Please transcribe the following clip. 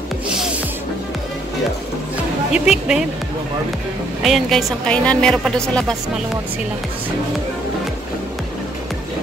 You pick, babe. Ayan guys, ang kainan. Meron pa doon sa labas. Maluwag sila.